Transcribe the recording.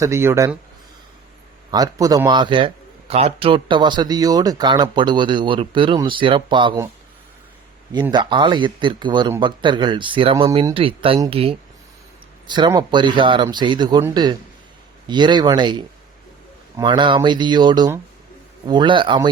வசதியுடன் அற்புதமாக காற்றோட்ட வசதியோடு காணப்படுவது ஒரு பெரும் சிறப்பாகும். இந்த ஆலயத்திற்கு வரும் பக்தர்கள் சிரமமின்றி தங்கி சிரம பரிகாரம் செய்து கொண்டு இறைவனை மன அமைதியோடும் உள.